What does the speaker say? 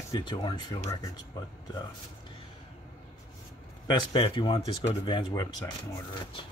To Orangefield Records, but best bet if you want this, go to Van's website and order it.